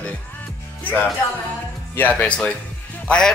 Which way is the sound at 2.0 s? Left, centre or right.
Centre.